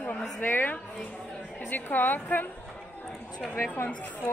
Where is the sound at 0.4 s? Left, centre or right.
Left.